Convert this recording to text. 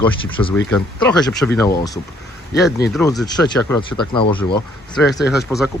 Gości przez weekend. Trochę się przewinęło osób. Jedni, drudzy, trzeci, akurat się tak nałożyło. Streja chce jechać po zakupy.